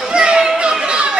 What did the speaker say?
Sì,